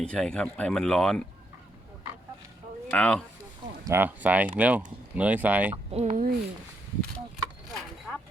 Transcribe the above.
ไม่ใช่ครับ ให้มันร้อน เอาใส่เร็วเนยใส่ เอ้ย หวานครับ